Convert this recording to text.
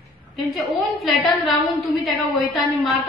तेंचे ओन फ्लॅटान रावून तुमी तेका वयता आनी मारता.